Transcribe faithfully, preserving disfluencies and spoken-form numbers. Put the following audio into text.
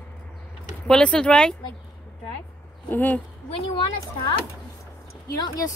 ¿Cuál es el drive? Like drive. Ujú. When you want to stop, you don't just.